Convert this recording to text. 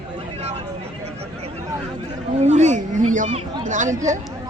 ఊరి నానంటే.